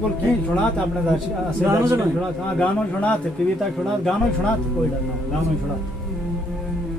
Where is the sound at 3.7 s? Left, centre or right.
Centre.